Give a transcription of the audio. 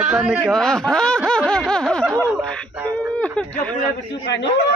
Tani ko.